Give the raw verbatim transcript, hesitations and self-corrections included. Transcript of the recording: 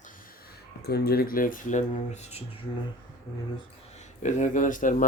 Öncelikle kirlenmemesi için şunu koyuyoruz. Evet arkadaşlar.